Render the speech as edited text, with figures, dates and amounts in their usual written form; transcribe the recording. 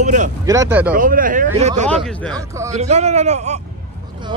Over there. Get at that though. Go over there, Harry. Get at that dog is that? No.